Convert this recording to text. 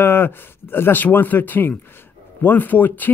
That's 113. 114.